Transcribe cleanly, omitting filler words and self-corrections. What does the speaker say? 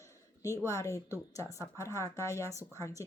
nivārentu ca sabbadā, kāyasukhaṃ.